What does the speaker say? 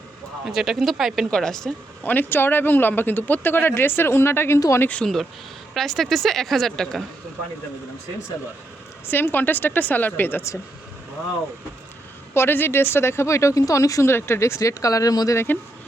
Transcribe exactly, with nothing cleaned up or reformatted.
যেটা কিন্তু পাইপেন করা আছে, অনেক চওড়া এবং লম্বা কিন্তু। প্রত্যেকটা ড্রেসের উন্নাটা কিন্তু অনেক সুন্দর। প্রাইস থাকতেছে এক হাজার টাকা। একদম পানির দামে দিলাম, same salwar. Same contrast একটা সালোয়ার পেয়ে যাচ্ছে। ওয়াও। পরে যে ড্রেসটা দেখাবো, এটাও কিন্তু অনেক সুন্দর একটা ড্রেস, রেড কালারের মধ্যে দেখেন।